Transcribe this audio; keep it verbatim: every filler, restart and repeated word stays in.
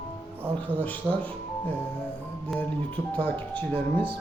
Arkadaşlar, değerli YouTube takipçilerimiz.